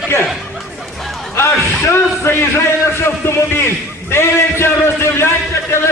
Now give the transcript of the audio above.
А щас заїжджає наш автомобіль. Дивимося, роздивляємося.